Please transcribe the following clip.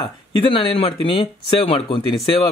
ಇದನ್ನ ನಾನು ಏನ್ ಮಾಡ್ತೀನಿ, ಸೇವ್ ಮಾಡ್ಕೊಂತೀನಿ. ಸೇವ್.